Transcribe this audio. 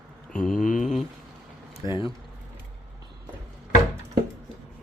Ayan.